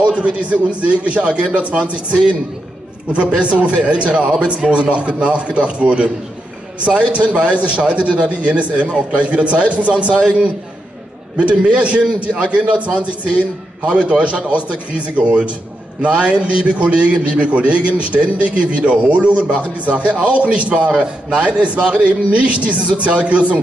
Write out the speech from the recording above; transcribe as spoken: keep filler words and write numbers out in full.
Über diese unsägliche Agenda zwanzig zehn und Verbesserung für ältere Arbeitslose nachgedacht wurde. Seitenweise schaltete da die I N S M auch gleich wieder Zeitungsanzeigen mit dem Märchen, die Agenda zwanzig zehn habe Deutschland aus der Krise geholt. Nein, liebe Kolleginnen, liebe Kollegen, ständige Wiederholungen machen die Sache auch nicht wahre. Nein, es waren eben nicht diese Sozialkürzungen.